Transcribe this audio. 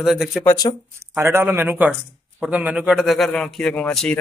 দেখতে পাচ্ছ। আর এটা হলো মেনু কার্ড। প্রথম মেনু কার্ডটা দেখার জন্য কীরকম আছে।